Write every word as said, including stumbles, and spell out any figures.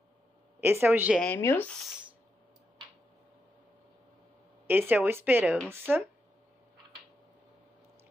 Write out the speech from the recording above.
Esse é o Gêmeos. Esse é o Esperança.